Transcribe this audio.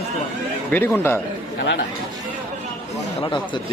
বেডি কোনটা? কালাটা। কালাটা হচ্ছে।